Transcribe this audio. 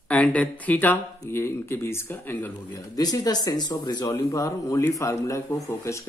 And theta, ये इनके बीच का एंगल हो गया। This is the sense of resolving power. Only formula को फोकस।